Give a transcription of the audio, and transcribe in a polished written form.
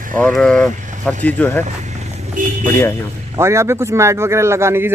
और हर चीज़ जो है बढ़िया है यहाँ पे। और यहाँ पे कुछ मैट वगैरह लगाने की।